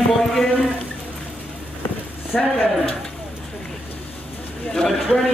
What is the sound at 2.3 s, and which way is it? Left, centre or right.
Speech, left.